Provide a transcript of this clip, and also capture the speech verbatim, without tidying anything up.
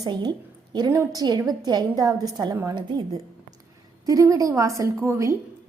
இருநூற்றி எழுபத்தி ஐந்தாவது ஸ்தலமானது இது. திருவிடைவாசல் கோவில்.